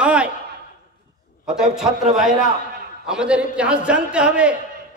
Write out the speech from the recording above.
নয়। অতএব ছাত্র ভাইরা, আমাদের ইতিহাস জানতে হবে।